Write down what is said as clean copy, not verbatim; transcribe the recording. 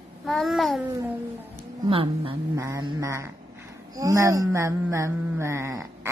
Mama, mama, mama, mama, mama, mama.